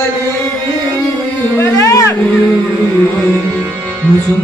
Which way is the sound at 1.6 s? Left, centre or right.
Left.